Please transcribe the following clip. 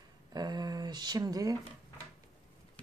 Şimdi.